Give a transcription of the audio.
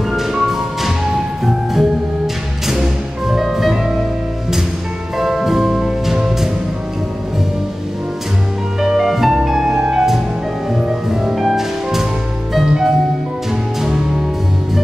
(no speech)